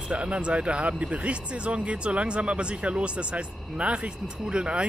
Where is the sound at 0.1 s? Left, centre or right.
Right.